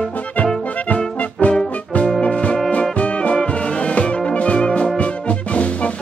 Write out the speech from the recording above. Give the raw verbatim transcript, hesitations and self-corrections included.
(no speech)